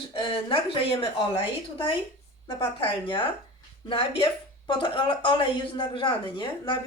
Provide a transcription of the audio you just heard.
Nagrzejemy olej tutaj na patelnię. Najpierw, bo to olej już nagrzany, nie? Najpierw.